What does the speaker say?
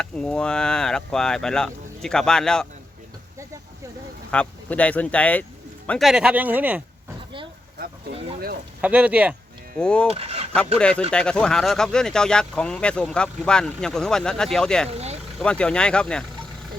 งัวรักควายไปแล้วที่กลับบ้านแล้ว ครับผู้ใดสนใจ มันใกล้ได้ทับยังหือเนี่ย ครับตัวนึงแล้ว ครับเด้อเตี้ยโอ้ครับผู้ใดสนใจก็โทรหาเราครับเรื่องเจ้ายักษ์ของแม่สมครับอยู่บ้านยังก็คือบ้านนาเสียวเตี้ยอยู่บ้านเสียวย้ายครับเนี่ย